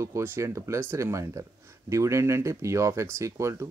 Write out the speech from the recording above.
Quotient plus remainder. Dividend అంటే P of x equal to.